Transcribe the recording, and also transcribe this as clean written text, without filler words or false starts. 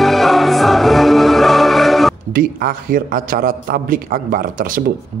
Di akhir acara tablik akbar tersebut,